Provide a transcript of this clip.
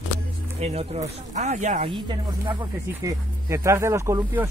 En otros... Ah, ya, allí tenemos un árbol que sí que detrás de los columpios.